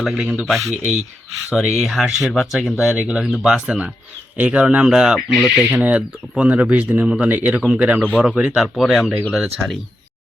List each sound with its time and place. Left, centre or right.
0.1 s speech: centre
0.4 s speech: centre